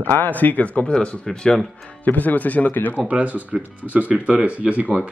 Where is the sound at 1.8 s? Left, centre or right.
Left.